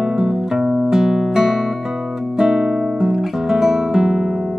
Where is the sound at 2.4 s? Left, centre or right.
Centre.